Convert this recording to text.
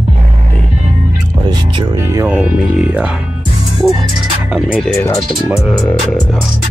Hey, all this jewelry on me, woo, I made it out the mud.